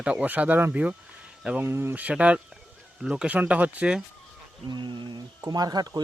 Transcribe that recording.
একটা অসাধারণ ভিউ এবং সেটার লোকেশনটা হচ্ছে কুমারঘাট।